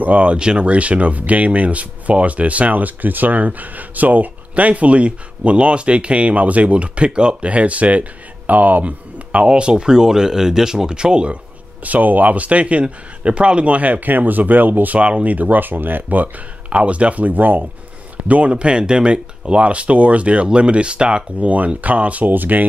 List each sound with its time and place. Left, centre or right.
0.0 s speech: right
0.4 s speech: right
11.8 s speech: right
15.0 s speech: right
16.7 s speech: right
18.5 s speech: right
21.4 s speech: right
22.2 s speech: right